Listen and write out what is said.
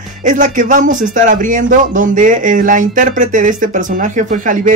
Es la que vamos a estar abriendo, donde la intérprete de este personaje fue Halle.